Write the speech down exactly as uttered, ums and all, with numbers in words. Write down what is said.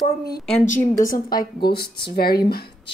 For me. And Jim doesn't like ghosts very much.